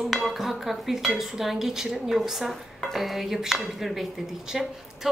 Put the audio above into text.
Muhakkak bir kere sudan geçirin, yoksa yapışabilir bekledikçe.